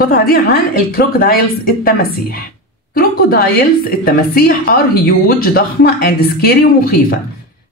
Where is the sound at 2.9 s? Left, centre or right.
Left.